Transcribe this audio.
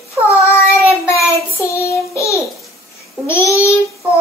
For Bansi B. B.